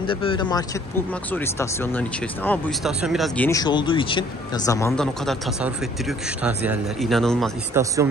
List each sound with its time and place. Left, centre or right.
0.0 s speech: centre
7.8 s speech: centre